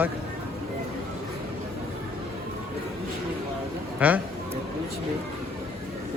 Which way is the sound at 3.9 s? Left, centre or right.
Centre.